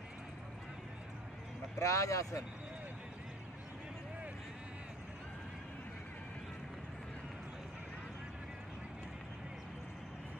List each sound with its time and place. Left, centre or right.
1.8 s speech: left